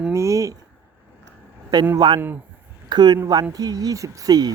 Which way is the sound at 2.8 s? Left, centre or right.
Right.